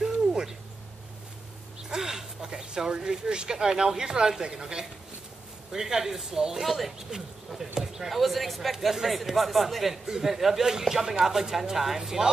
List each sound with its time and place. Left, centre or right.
0.0 s a sound: centre
2.0 s a sound: centre
2.9 s speech: right
6.5 s speech: centre
7.0 s speech: centre
8.1 s speech: centre
10.0 s speech: centre